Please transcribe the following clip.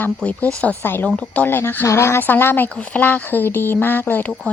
ปุ๋ยพืชสดใส่ลงทุกต้นเลยนะคะหนอแดงอาซอล่าไมโครเฟล่าคือดีมากเลยทุกคน